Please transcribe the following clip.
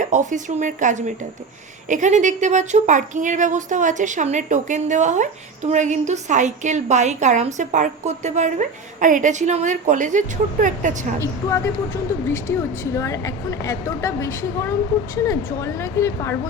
Office রুমের কাজ মেটাতে। এখানে দেখতে পাচ্ছ পার্কিংয়ের ব্যবস্থাও আছে, সামনে টোকেন দেওয়া হয়, তোমরা কিন্তু সাইকেল বাইক আরামসে পার্ক করতে পারবে। আর এটা ছিল আমাদের কলেজের ছোট্ট একটা ছাদ। একটু আগে পর্যন্ত বৃষ্টি হচ্ছিল, আর এখন এতটা বেশি গরম পড়ছে না, জল না খেলে পারবো।